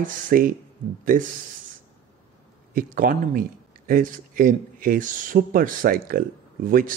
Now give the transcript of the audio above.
Say this economy is in a supercycle which